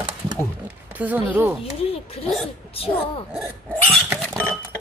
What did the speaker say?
두 손으로. 유리를 그릇을 치워.